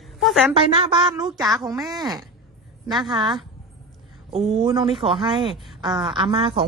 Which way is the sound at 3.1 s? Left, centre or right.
Centre.